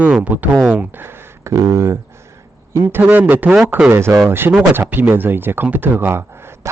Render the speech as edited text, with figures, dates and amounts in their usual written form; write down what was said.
보통 그 인터넷 네트워크에서 신호가 잡히면서 이제 컴퓨터가